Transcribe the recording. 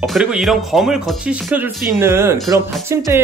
그리고 이런 검을 거치시켜줄 수 있는 그런 받침대.